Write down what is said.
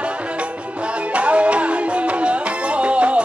Atawa.